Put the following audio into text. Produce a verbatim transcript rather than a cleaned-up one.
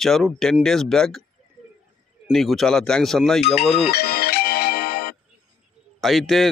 ఇచ్చారు ten days back. నీకు చాలా thanks అన్న. ఎవరు అయితే.